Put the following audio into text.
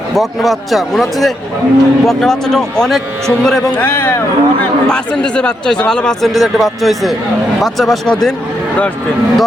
বকনা বাচ্চা, মনে হচ্ছে যে বকনা বাচ্চাটা অনেক সুন্দর এবং পার্সেন্টেজের বাচ্চা হয়েছে, ভালো পার্সেন্টেজের একটা বাচ্চা হয়েছে। বাচ্চা বয়স কতদিন? 10 দিন।